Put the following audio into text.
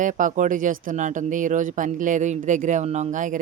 పకోడీ చేస్తున్నట్టుంది. ఈ రోజు పని లేదు, ఇంటి దగ్గరే ఉన్నాంగా. ఇక.